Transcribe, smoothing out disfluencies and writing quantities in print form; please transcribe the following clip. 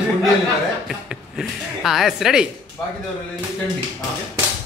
ಹಾಂ, S, ready. ಬಾಕಿದವರೆಲ್ಲ ಇಲ್ಲಿ ಚಂಡಿ.